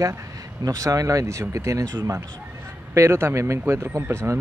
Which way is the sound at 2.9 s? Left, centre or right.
Right.